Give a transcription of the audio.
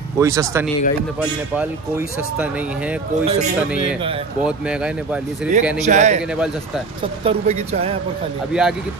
कोई सस्ता नहीं है गाइस नेपाल, नेपाल कोई सस्ता नहीं है, कोई सस्ता नहीं है, बहुत महंगा है नेपाल। ये सिर्फ कहने की बात है कि नेपाल सस्ता है। 70 रुपए की चाय है यहाँ पर खाली। अभी आगे।